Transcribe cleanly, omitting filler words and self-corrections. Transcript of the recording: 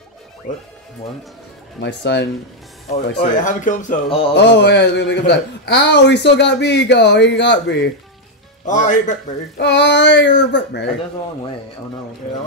What? What? My son. Oh, yeah, have him kill himself. Oh, yeah, look at that. Ow, he still got me, go. He got me. Oh, he bit me. Oh, he bit me. That's the wrong way. Oh, no. Yeah.